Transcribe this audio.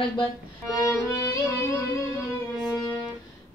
একবার।